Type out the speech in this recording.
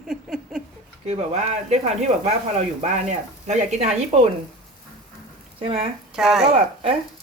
คือแบบว่าด้วยความที่แบบว่าพอเราอยู่บ้านเนี่ย เราอยากกินอาหารญี่ปุ่น ใช่ไหม ใช่ เราก็แบบเอ๊ะ